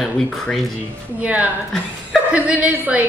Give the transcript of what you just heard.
We cringy. Yeah. Because it is like.